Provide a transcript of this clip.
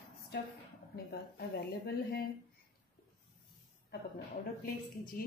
Stuff अपने पास available है। आप अपना ऑर्डर प्लेस कीजिए।